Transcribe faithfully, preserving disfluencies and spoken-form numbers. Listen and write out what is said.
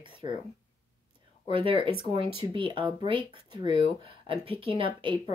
Through, or there is going to be a breakthrough. I'm picking up April.